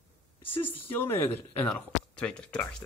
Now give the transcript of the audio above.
60 kilometer. En dan nog twee keer krachten.